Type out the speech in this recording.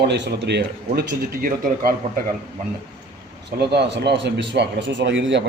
அலைஹி வஸல்லத்துடைய ஒளி செஞ்சுட்டு ஈரத்தோட கால்பட்ட கால் மண். சல்லல்லாஹு மிஸ்வாக் ரசூல் இறுதியாக.